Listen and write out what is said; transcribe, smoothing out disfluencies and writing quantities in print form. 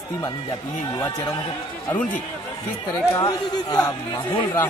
मानी जाती है युवा चेहरों में से। अरुण जी, किस तरह का माहौल रहा?